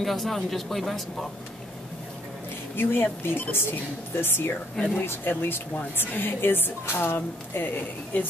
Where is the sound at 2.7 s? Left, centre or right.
Left.